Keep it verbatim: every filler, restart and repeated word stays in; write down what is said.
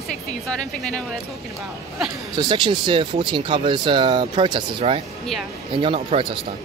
sixteen, so I don't think they know what they're talking about. So section fourteen covers uh, protesters, right? Yeah. And you're not a protester?